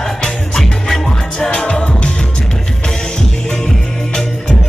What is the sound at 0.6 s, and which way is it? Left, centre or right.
Music, centre.